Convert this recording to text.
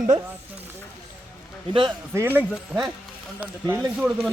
ഇതിന്റെ സീഡ്ലിങ്സ് കൊടുക്കുന്നുണ്ട്.